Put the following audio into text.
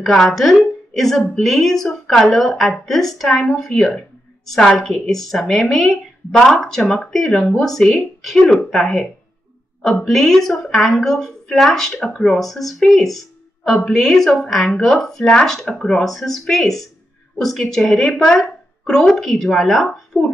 Garden is a blaze of colour at this time of year. साल के इस समय में बाग चमकते रंगों से खिल उठता है। A blaze of anger flashed across his face. A blaze of anger flashed across his face. उसके चेहरे पर क्रोध की ज्वाला फूट।